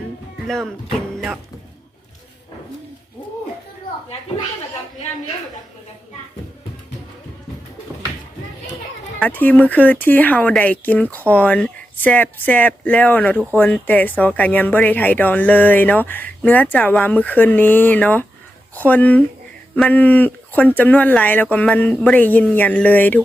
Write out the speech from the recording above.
เริ่มกินเนาะ ที่มื้อคืนที่เฮาได้กินคอนแซ่บๆ แล้วเนาะทุกคน แต่ซอก็ยังบ่ได้ถ่ายดอนเลยเนาะ เนื่องจากว่ามื้อคืนนี้เนาะ คนจำนวนหลาย แล้วก็มันบ่ได้ยินหยังเลยทุก